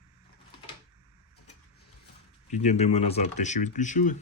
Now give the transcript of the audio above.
Під'єднуємо назад те, що відключили.